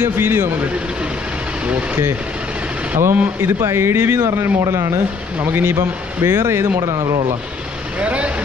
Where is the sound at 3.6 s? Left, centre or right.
Right.